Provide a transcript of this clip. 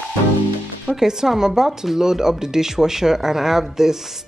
Okay, so I'm about to load up the dishwasher and I have this